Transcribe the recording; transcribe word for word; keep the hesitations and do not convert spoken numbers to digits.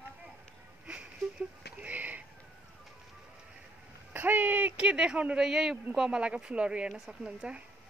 खै के देखाउनु र, यही गमलाको फुलहरू हेर्न सक्नुहुन्छ।